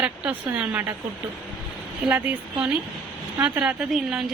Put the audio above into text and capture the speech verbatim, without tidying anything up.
Correct వస్తుంది అనమాట కుట్టు. ఇలా తీసుకొని ఆ తర్వాత దీనిలోంచి.